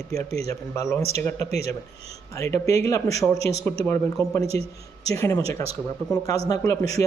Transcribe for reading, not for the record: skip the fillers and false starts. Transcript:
PR পেয়ে যাবেন বা লং স্টে কার্ডটা পেয়ে যাবেন। আর এটা পেয়ে গেলে আপনি শহর চেঞ্জ করতে পারবেন, কোম্পানি চেঞ্জ, যেখানে মন চায় কাজ করবেন। আপনি কোনো কাজ না করলে আপনি শুয়ে।